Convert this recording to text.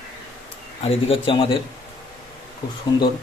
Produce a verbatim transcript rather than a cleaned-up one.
আর এদিকে হচ্ছে আমাদের খুব সুন্দর।